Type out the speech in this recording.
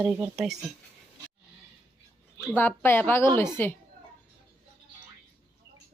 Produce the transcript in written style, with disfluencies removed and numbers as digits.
করতেছি। বাপ পায়া পাগল হইছে।